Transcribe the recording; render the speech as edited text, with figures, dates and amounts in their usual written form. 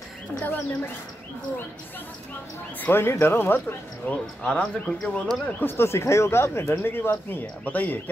दवा में वो कोई नहीं, डरो मत, आराम से खुल के बोलो ना, कुछ तो सिखाई होगा आपने, डरने की बात नहीं है। बताइए।